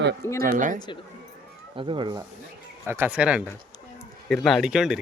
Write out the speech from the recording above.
ഇങ്ങനെ കൊള്ളാം. അത് കൊള്ളാം. ആ കസേര ഉണ്ടോ ഇരുന്ന് അടിക്കൊണ്ടിരിക്കും.